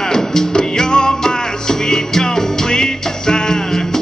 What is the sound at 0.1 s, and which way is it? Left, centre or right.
Music, centre.